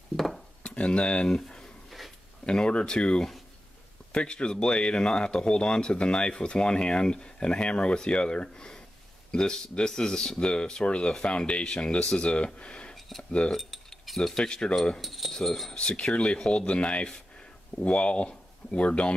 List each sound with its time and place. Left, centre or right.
0.1 s cutlery: centre
0.7 s speech: left
1.9 s a sound: centre
2.4 s speech: centre
13.5 s keys jangling: centre
14.3 s speech: centre
15.0 s speech: centre
15.7 s speech: centre